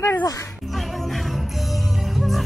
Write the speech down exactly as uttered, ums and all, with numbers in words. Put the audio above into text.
張るぞ。